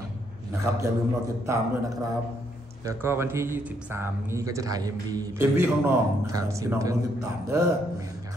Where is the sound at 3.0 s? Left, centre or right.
Centre.